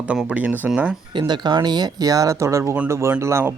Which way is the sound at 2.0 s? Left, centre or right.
Right.